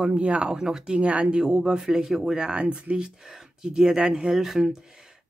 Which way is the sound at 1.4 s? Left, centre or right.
Centre.